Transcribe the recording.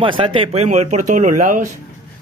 Bastante, se puede mover por todos los lados.